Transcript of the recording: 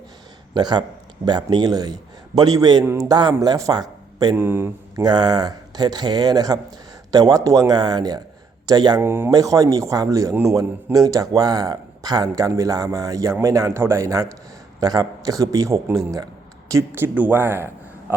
นะครับ แบบนี้เลย บริเวณด้ามและฝักเป็นงาแท้ๆนะครับ แต่ว่าตัวงาเนี่ยจะยังไม่ค่อยมีความเหลืองนวลเนื่องจากว่าผ่านการเวลามายังไม่นานเท่าใดนักนะครับ ก็คือปี 61อ่ะคิดดูว่า